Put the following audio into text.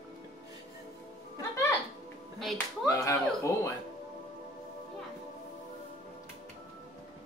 Not bad. I told Now have a you. full one. Yeah.